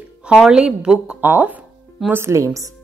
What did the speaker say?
Holy book of Muslims.